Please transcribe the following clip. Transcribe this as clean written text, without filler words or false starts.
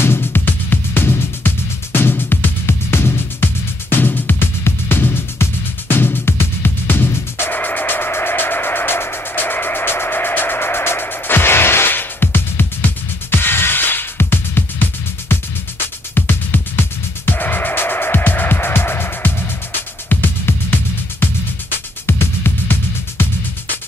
(no speech)